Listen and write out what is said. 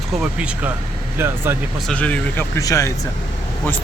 Додаткова пічка для задніх пасажирів, яка включається ось.